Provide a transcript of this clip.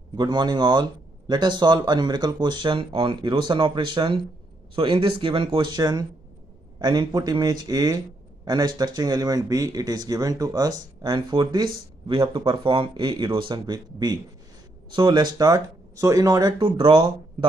Good morning all. Let us solve a numerical question on erosion operation. So in this given question, an input image A and a structuring element B, it is given to us, and for this we have to perform a erosion with B. So let's start. So in order to draw the